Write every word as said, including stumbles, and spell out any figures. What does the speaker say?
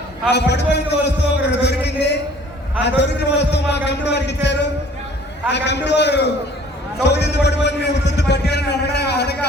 ఆ పడిపోయిన వస్తువు ఒకటి దొరికింది. ఆ దొరికిన వస్తువు మా కమిటీ వారికి ఇచ్చారు. ఆ కమిటీ వారు చౌదరి పడిపోయింది, ఉత్తుత్తి పట్టుకెళ్ళి అనగా.